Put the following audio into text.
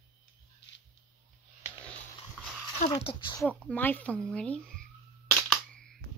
How about the truck? My phone ready?